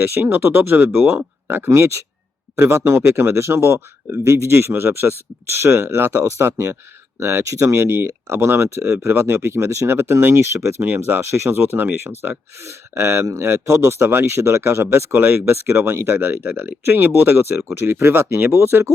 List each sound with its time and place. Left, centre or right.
0.1 s speech: right
4.2 s speech: right
4.5 s speech: right
10.8 s speech: right
16.3 s speech: right